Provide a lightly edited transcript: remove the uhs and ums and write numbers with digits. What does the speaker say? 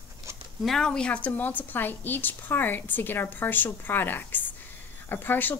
Now we have to multiply each part to get our partial products. Our partial